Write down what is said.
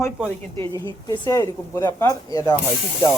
হয়, পরে কিন্তু এই যে হিট প্রেসে এরকম করে আপনার এ দেওয়া হয়, হিট দেওয়া।